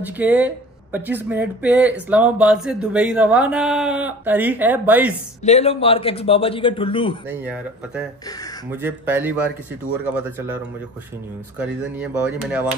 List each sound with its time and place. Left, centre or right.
0.0 s a man's voice: centre
5.4 s a man's voice: left
7.2 s a man's voice: centre